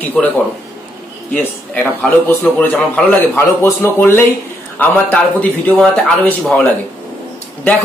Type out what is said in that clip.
কি করে করো? ইয়েস, একটা ভালো প্রশ্ন করেছে, আমার ভালো লাগে। ভালো প্রশ্ন করলেই আমার তার প্রতি ভিডিও বানাতে আরো বেশি ভালো লাগে। দেখো।